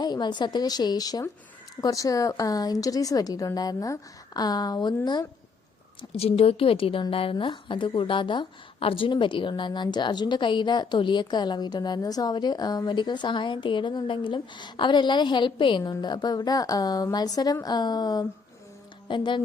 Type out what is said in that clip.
ഈ മത്സരത്തിന് ശേഷം കുറച്ച് ഇഞ്ചുറീസ് പറ്റിയിട്ടുണ്ടായിരുന്നു. ഒന്ന് ജിൻഡോയ്ക്ക് പറ്റിയിട്ടുണ്ടായിരുന്നു, അതുകൂടാതെ അർജുനും പറ്റിയിട്ടുണ്ടായിരുന്നു. അർജുന്റെ കയ്യിലെ തൊലിയൊക്കെ ഇളവിയിട്ടുണ്ടായിരുന്നു. സോ അവർ മെഡിക്കൽ സഹായം തേടുന്നുണ്ടെങ്കിലും അവരെല്ലാവരും ഹെൽപ്പ് ചെയ്യുന്നുണ്ട്. അപ്പോൾ ഇവിടെ മത്സരം എന്താ.